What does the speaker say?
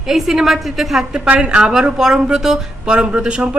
এই সিনেমাটিতে থাকতে পারেন আবারও পরমব্রত। পরমব্রত সম্পর্কে।